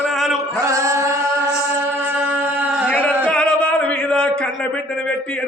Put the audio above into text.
ఎడతాల వారి మీద కన్న బిడ్డను పెట్టి.